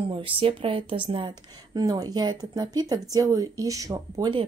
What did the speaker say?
Думаю, все про это знают. Но я этот напиток делаю еще более